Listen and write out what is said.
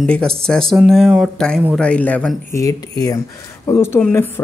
Monday का session है और टाइम हो रहा है 11:08 AM। और दोस्तों हमने